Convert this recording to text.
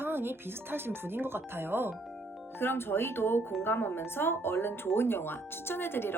상황이 비슷하신 분인 것 같아요. 그럼 저희도 공감하면서 얼른 좋은 영화 추천해드리러.